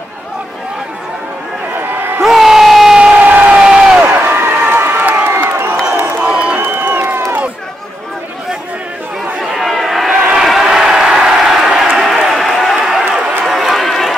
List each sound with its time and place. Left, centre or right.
2.2 s crowd: centre
3.0 s crowd: right
6.2 s crowd: centre
6.6 s crowd: right
9.4 s a sound: centre
13.5 s run: centre